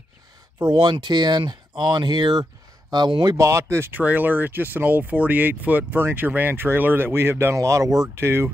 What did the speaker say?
for 110 on here. When we bought this trailer, it's just an old 48-foot furniture van trailer that we have done a lot of work to.